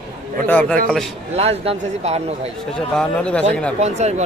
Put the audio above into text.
ওটা আপনার collection. Last দাম চাইছি 52 ভাই। শেষে 52 হলে বেচা কিনা। 50।